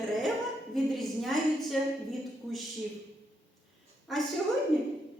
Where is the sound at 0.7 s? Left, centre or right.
Centre.